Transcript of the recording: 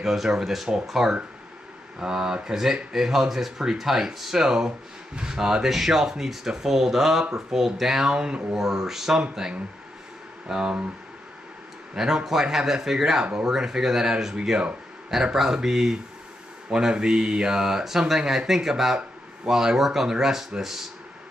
Goes over this whole cart because it hugs this pretty tight. So this shelf needs to fold up or fold down or something. And I don't quite have that figured out, but we're going to figure that out as we go. That'll probably be one of the something I think about while I work on the rest of this.